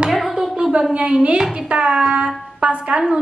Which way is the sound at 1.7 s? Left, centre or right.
Right.